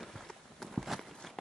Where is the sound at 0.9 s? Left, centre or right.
Centre.